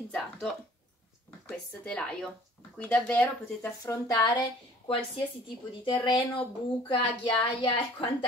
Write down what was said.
Utilizzato questo telaio. Qui davvero potete affrontare qualsiasi tipo di terreno, buca, ghiaia e quant'altro.